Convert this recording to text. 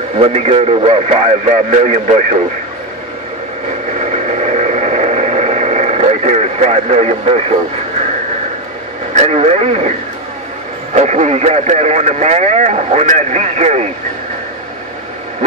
Let me go to 5 million bushels. Right there is 5 million bushels. Anyway, hopefully you got that on tomorrow on that V-gate.